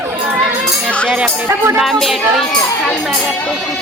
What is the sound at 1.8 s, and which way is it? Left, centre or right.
Speech, centre.